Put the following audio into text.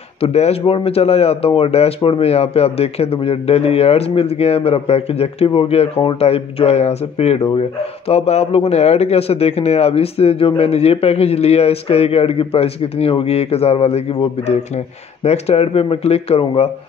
तो डैशबोर्ड में चला जाता हूँ और डैशबोर्ड में यहाँ पे आप देखें तो मुझे डेली एड्स मिल गए हैं, मेरा पैकेज एक्टिव हो गया, अकाउंट टाइप जो है यहाँ से पेड हो गया। तो अब आप लोगों ने ऐड कैसे देखने हैं, अब इस जो मैंने ये पैकेज लिया है इसका एक ऐड की प्राइस कितनी होगी 1000 वाले की, वो भी देख लें। नेक्स्ट ऐड पे मैं क्लिक करूँगा।